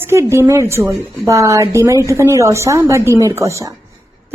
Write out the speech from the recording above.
আজকে ডিমের ঝোল বা ডিমের একটুখানি রসা বা ডিমের কষা।